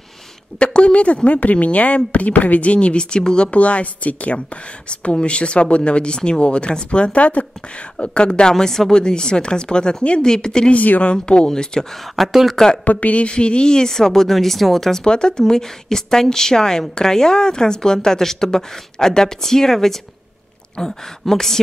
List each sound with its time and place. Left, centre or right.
0.6 s speech: left
3.5 s a woman's voice: left
10.7 s speech: left; by 11.8 s centre
12.2 s speech: centre
12.8 s a woman's voice: left; by 15.0 s centre
15.0 s a woman's voice: centre